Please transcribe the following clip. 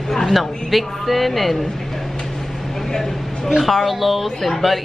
No, Vixen and Carlos and Buddy.